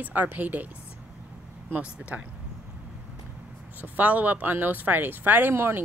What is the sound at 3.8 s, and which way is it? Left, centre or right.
Speech, right.